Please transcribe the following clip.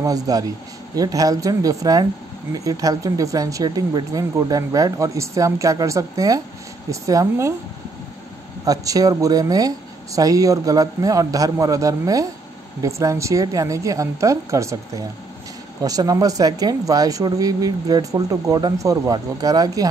समझदारी। It helps in differentiating between good and bad. और इससे हम क्या कर सकते हैं? इससे हम अच्छे और बुरे में, सही और गलत में और धर्म और अधर्म में डिफ्रेंशिएट यानी कि अंतर कर सकते हैं। Question number second, why should we be grateful to God and for what? वो कह रहा है कि।